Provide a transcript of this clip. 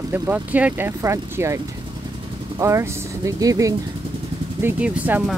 The backyard and front yard. Or they give some.